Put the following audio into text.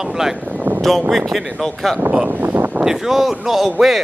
I'm like John Wick, innit? No cap. But if you're not aware